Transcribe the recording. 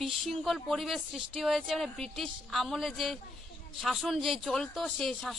বিশৃঙ্খল পরিবেশ সৃষ্টি হয়েছে, মানে ব্রিটিশ আমলে যে শাসন যে চলতো সেই শাসন।